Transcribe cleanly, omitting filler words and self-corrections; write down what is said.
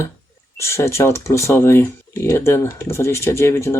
Trzecia od plusowej 1,29 na